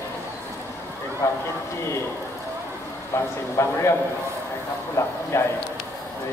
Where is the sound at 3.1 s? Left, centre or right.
Left.